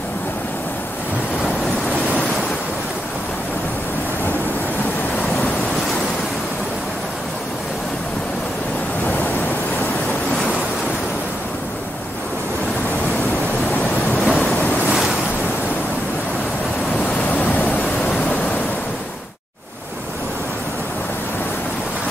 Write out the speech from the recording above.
(no speech)